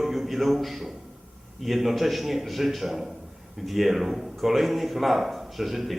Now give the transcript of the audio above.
Jubileuszu i jednocześnie życzę wielu kolejnych lat przeżytych.